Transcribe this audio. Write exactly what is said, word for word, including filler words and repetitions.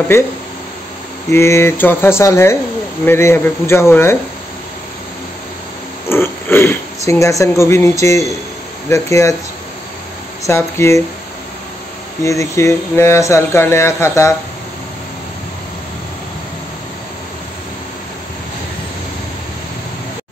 पे ये चौथा साल है मेरे यहाँ पे पूजा हो रहा है। सिंहासन को भी नीचे रखे, आज साफ किए। ये देखिए नया साल का नया खाता।